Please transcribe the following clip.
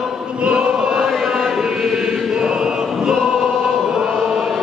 Многая літа, многая.